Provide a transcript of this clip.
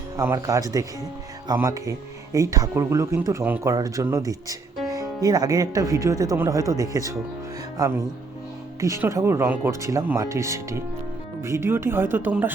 আমার কাজ দেখে আমাকে এই ঠাকুরগুলো কিন্তু রং করার জন্য দিচ্ছে। এর আগে একটা ভিডিওতে তোমরা হয়তো দেখেছো আমি কৃষ্ণ ঠাকুর রং করছিলাম মাটির সেটি। ভিডিওটি হয়তো তোমরা